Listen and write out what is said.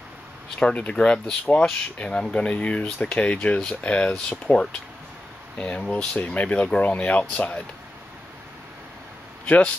Started to grab the squash, and I'm going to use the cages as support. And we'll see, maybe they'll grow on the outside. Just